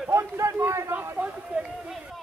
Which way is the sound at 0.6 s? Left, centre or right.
Right.